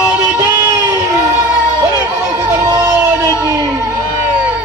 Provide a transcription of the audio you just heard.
की। बोले पवन सुत हनुमान की।